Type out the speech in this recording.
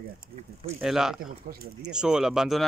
È là sola, abbandonata.